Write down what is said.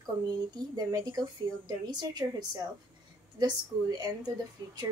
Community, the medical field, the researcher herself, to the school, and to the future.